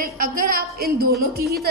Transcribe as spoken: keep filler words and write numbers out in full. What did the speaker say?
अगर आप इन दोनों की ही।